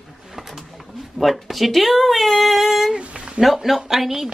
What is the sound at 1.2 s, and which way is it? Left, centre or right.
Speech, centre.